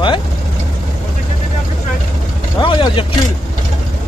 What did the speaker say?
Ouais. Ah, regarde, il recule.